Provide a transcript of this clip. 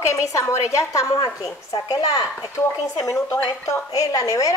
Ok, mis amores, ya estamos aquí. Estuvo 15 minutos esto en la nevera.